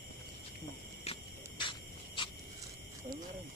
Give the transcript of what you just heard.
Kemarin.